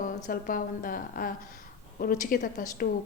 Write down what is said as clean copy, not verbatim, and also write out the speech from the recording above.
ಸ್ವಲ್ಪ ಒಂದು ರುಚಿಗೆ ತಕ್ಕಷ್ಟು.